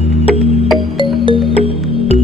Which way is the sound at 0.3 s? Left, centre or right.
Centre.